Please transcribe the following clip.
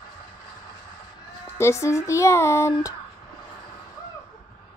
This is the end.